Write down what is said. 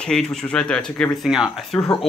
cage, which was right there. I took everything out. I threw her